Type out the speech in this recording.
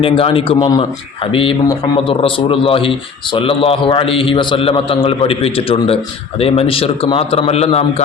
കാണിക്കുമെന്ന് ഹബീബ് മുഹമ്മദുർ റസൂലുള്ളാഹി സ്വല്ലല്ലാഹു അലൈഹി വസല്ലമ തങ്ങൾ പഠിപ്പിച്ചിട്ടുണ്ട്. അതേ മനുഷ്യർക്ക് മാത്രമല്ല നാം.